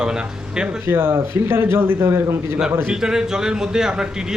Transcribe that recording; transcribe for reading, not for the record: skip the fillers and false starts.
হবে না। ফিল্টারের জল দিতে হবে এরকম কিছু ব্যাপার আছে? ফিল্টারের জলের মধ্যে আপনার টিডিএস।